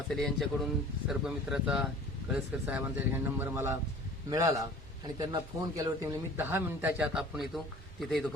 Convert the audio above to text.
असेल यांच्याकडून सर्पमित्राचा कळसकर साहेबांचा या ठिकाणी नंबर मला मिळाला आणि त्यांना फोन केल्यावरती म्हणले, मी 10 मिनिटाच्या आत आपण येतो, तिथे येतो.